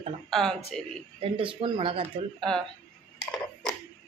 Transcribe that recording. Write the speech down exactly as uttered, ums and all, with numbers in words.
ஆ சரி. ரெண்டு ஸ்பூன் மிளகாத்தூள். ஆ.